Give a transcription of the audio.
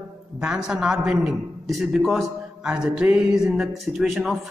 bands are not bending. This is because as the tray is in the situation of